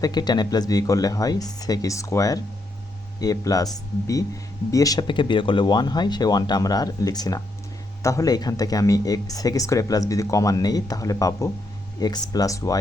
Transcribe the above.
সাপেক্ষে tan A plus B করলে হয় sec square A plus B, B এর সাপেক্ষে বি করলে ওয়ান হয়, সেই ওয়ানটা আমরা আর লিখছি না। তাহলে এখান থেকে আমি sec square A plus B যদি কমন নেই, তাহলে পাবো x plus Y.